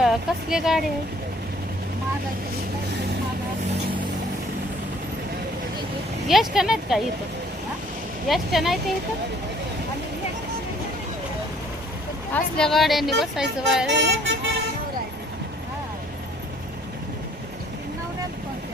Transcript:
कसली गाडी आहे? एसट्या नाहीत का इथं? एसट्या नाही ते इथं? असल्या गाड्यांनी बसायचं बाहेर.